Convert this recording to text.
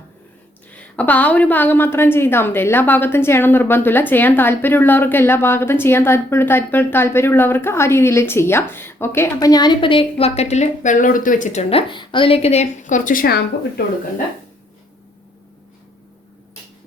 അപ്പോൾ ആ ഒരു ഭാഗം മാത്രം ചെയ്താൽ മതി. എല്ലാ ഭാഗത്തും ചെയ്യണം നിർബന്ധമില്ല. ചെയ്യാൻ താല്പര്യമുള്ളവർക്ക്, എല്ലാ ഭാഗത്തും ചെയ്യാൻ താല്പര്യമുള്ളവർക്ക് ആ രീതിയിൽ ചെയ്യാം. ഓക്കെ, അപ്പം ഞാനിപ്പോൾ ഇതേ ബക്കറ്റിൽ വെള്ളം എടുത്ത് വെച്ചിട്ടുണ്ട്. അതിലേക്ക് ഇതേ കുറച്ച് ഷാമ്പു ഇട്ട് കൊടുക്കുന്നുണ്ട്.